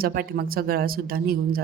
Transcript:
पाठीमागचा गळासुद्धा निघून जातो.